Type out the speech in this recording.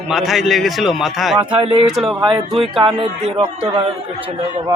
মাথায় লেগেছিল? মাথায় মাথায় লেগেছিল ভাই, দুই কানের দিয়ে রক্ত বার করছিল।